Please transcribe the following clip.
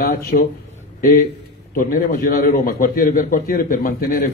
E torneremo a girare Roma quartiere per quartiere per mantenere.